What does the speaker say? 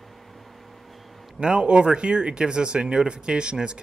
Now over here, it gives us a notification it's